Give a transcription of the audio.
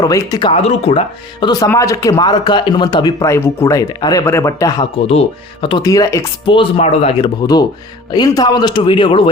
ವೈಯಕ್ತಿಕ ಆದರೂ ಕೂಡ ಅದು ಸಮಾಜಕ್ಕೆ ಮಾರಕ ಎನ್ನುವಂಥ ಅಭಿಪ್ರಾಯವೂ ಕೂಡ ಇದೆ. ಅರೆ ಬರೆ ಬಟ್ಟೆ ಹಾಕೋದು ಅಥವಾ ತೀರಾ ಎಕ್ಸ್ಪೋಸ್ ಮಾಡೋದಾಗಿರಬಹುದು, ಇಂತಹ ಒಂದಷ್ಟು ವಿಡಿಯೋಗಳು.